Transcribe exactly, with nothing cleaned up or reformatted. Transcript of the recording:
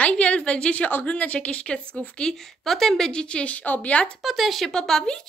Najpierw będziecie oglądać jakieś kreskówki, potem będziecie jeść obiad, potem się pobawić.